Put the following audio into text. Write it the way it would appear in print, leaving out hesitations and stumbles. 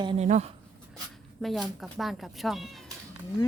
เนี่ยเนาะ ไม่ยอมกลับบ้านกลับช่อง